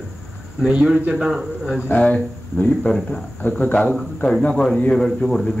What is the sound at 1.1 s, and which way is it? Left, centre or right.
Speech, centre.